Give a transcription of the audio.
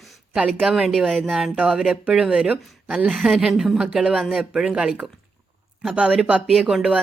കളിക്കാൻ വേണ്ടി വരുന്നതാണ് കേട്ടോ. അവരെപ്പോഴും വരും. നല്ല രണ്ട് മക്കൾ വന്ന് എപ്പോഴും കളിക്കും. അപ്പോൾ അവർ പപ്പിയെ കൊണ്ട്.